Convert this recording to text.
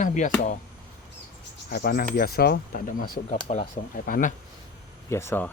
Biaso. Air panah biaso, takdok masuk gapo lasung. Air panah biaso.